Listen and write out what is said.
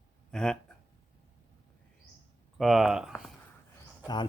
นะฮะ ก็ ตาม